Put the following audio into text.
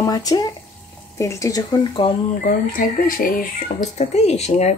আছে তেলটি যখন কম গরম থাকবে সেই অবস্থাতেই এই সিঙ্গারা।